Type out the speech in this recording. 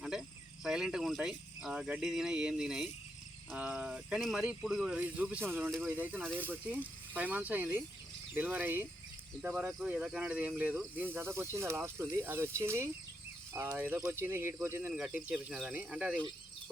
అంటే సైలెంట్గా ఉంటాయి, గడ్డి తినాయి, ఏం తినాయి. కానీ మరి ఇప్పుడు ఇది చూపిస్తాను చూడండి. ఇదైతే నా దగ్గరకు వచ్చి 5 మంత్స్ అయింది డెలివరీ అయ్యి, ఇంతవరకు ఎదకనేది ఏం లేదు. దీని జతకు వచ్చింది లాస్ట్ ఉంది, అది వచ్చింది, ఎదకొచ్చింది, హీట్కి వచ్చింది, నేను గట్టి చేపించిన దాన్ని. అంటే అది.